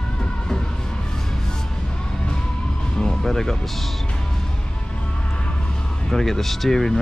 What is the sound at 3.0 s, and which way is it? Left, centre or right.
Music, centre.